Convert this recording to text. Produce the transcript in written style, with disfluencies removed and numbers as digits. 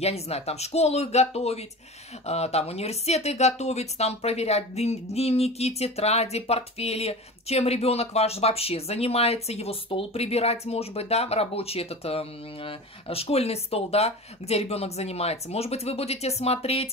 Я не знаю, там школу их готовить, там университеты готовить, там проверять дневники, тетради, портфели, чем ребенок ваш вообще занимается, его стол прибирать, может быть, да, рабочий этот школьный стол, да, где ребенок занимается. Может быть, вы будете смотреть.